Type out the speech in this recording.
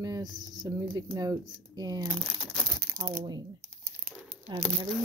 Some music notes, and Halloween. I've never